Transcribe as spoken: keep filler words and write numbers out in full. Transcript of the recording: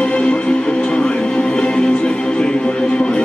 But at the time, the P Z K went by the